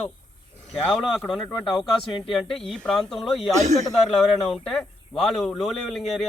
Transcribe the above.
కేవలం అక్కడ ఉన్నటువంటి అవకాశం ఏంటి అంటే ఈ ప్రాంతంలో ఈ ఆయకట్టుదారులు ఎవరైనా ఉంటే వాళ్ళు లో లెవెలింగ్ ఏరియా.